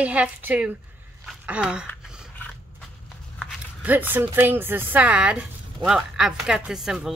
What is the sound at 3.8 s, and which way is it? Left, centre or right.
Speech, right.